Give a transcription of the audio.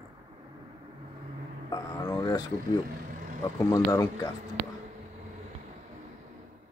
Ah, non riesco più a comandare un cazzo qua.